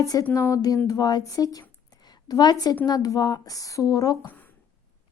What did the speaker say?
20 на 1 – 20, 20 на 2 – 40.